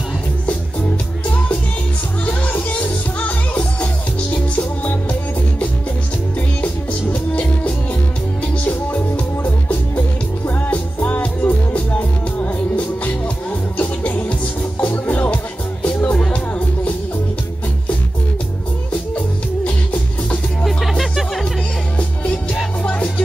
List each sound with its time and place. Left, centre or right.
2.2 s music: left
6.9 s music: left
19.1 s music: left
21.0 s music: centre
21.9 s music: left